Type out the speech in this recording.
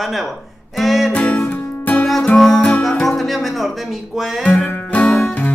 De nuevo. Eres una droga, sostenido menor de mi cuerpo.